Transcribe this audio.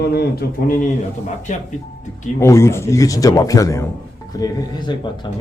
이거는 좀 본인이 어떤 마피아빛 느낌. 이게 진짜 마피아네요. 그래, 회색 바탕에.